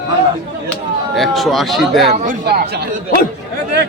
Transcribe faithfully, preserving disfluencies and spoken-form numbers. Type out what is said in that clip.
একশো আশি দেন।